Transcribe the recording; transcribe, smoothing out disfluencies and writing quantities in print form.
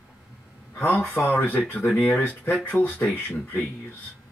How far is it to the nearest petrol station, please?